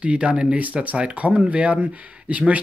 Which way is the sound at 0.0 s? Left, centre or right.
Right.